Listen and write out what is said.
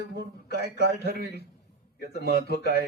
काय काळ ठरविल याचं महत्व काय.